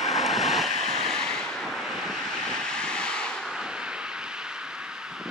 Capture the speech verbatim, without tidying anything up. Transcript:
(no speech)